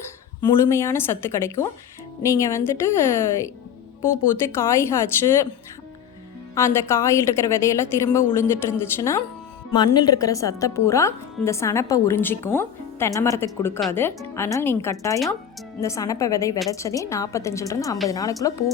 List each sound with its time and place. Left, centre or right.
0.4 s a woman's voice: centre
4.5 s a woman's voice: centre
6.5 s a woman's voice: centre